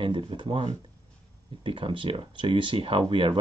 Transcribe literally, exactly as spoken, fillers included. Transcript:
Ended with one, it becomes zero. So you see how we are.